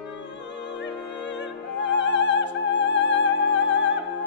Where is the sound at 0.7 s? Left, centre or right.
Left.